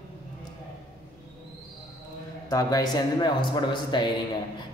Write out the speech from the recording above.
तो आपका इसे अंदर में हॉटस्पॉट वैसे तैयारिंग है।